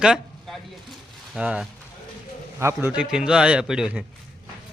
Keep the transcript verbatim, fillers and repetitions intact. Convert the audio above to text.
કા? હા, આપણું ટિફિન જો આયા પડ્યો છે.